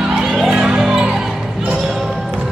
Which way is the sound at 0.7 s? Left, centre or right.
Centre.